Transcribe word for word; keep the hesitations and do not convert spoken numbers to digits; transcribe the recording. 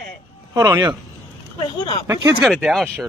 Hold on, yeah. Wait, hold up. That kid's got a Dallas shirt.